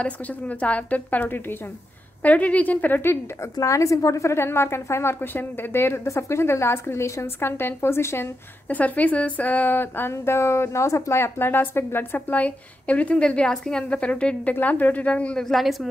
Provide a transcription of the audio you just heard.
Question from the chapter parotid region. Parotid region, parotid gland is important for a 10 mark and 5 mark question. There, the sub question they'll ask relations, content, position, the surfaces, and the nerve supply, applied aspect, blood supply, everything they'll be asking. And the parotid gland is